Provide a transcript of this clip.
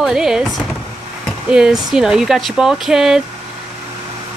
All it is, is, you know, you got your bulkhead.